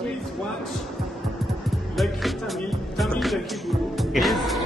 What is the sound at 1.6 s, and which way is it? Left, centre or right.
Speech, centre.